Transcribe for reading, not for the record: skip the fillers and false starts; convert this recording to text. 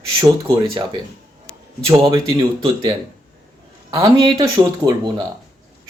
শোধ করে যাবেন। জবাবে তিনি উত্তর দেন, আমি এটা শোধ করব না।